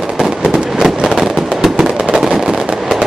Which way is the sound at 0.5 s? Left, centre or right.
Centre.